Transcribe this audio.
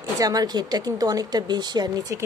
এই যে আমার ঘেরটা কিন্তু অনেকটা বেশি, আর নিচে।